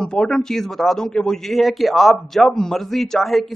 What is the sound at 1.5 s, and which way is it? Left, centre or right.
A man's voice, centre.